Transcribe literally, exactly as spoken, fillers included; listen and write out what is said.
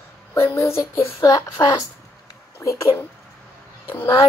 When music is fast, we can imagine.